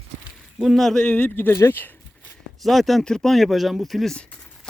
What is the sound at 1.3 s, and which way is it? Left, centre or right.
Speech, left.